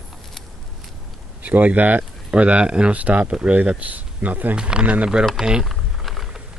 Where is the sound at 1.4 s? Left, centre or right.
Right.